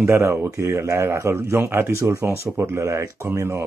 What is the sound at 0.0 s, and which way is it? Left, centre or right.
Speech, right.